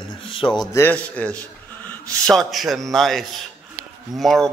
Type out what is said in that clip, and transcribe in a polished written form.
So this is such a nice marble.